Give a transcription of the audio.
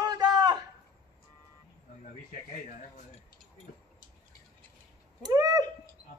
La bici aquella, eh?